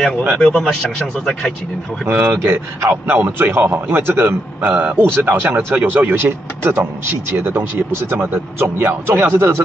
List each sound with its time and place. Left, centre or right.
0.4 s speech: centre
2.0 s speech: right
2.9 s speech: right
4.6 s a man's voice: right